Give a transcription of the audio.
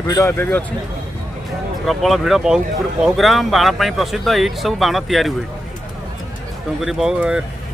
ଭିଡ଼ ଏବେ ବି ଅଛି, ପ୍ରବଳ ଭିଡ଼। ବହୁଗ୍ରାମ ବାଣ ପାଇଁ ପ୍ରସିଦ୍ଧ। ଏଇଠି ସବୁ ବାଣ ତିଆରି ହୁଏ, ତେଣୁକରି ବହୁ।